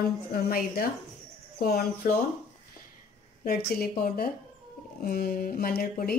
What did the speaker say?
Maida, cornflour, red chilli powder, മഞ്ഞൾപ്പൊടി.